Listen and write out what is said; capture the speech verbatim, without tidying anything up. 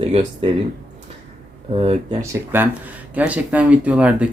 Göstereyim. Ee, gerçekten gerçekten videolardaki